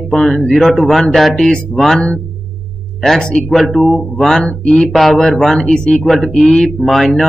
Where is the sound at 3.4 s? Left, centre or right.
Centre.